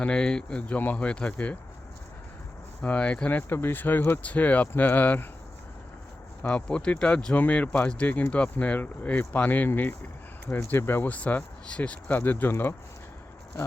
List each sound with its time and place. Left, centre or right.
0.0 s speech: centre
2.8 s speech: centre
6.4 s speech: centre
7.3 s speech: left